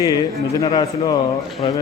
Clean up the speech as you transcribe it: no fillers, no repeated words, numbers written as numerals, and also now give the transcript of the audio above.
మిథున రాశిలో.